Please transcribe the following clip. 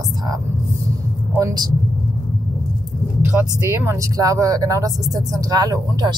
Haben. Und trotzdem, und ich glaube, genau das ist der zentrale Unterschied,